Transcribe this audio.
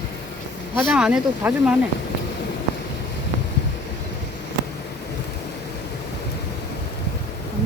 화장 안 해도 봐줄만해.